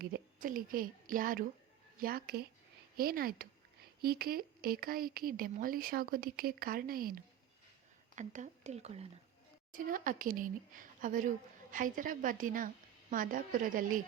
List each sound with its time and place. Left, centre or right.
0.0 s a woman's voice: right